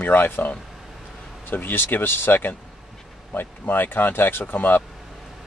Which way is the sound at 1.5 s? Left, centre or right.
Left.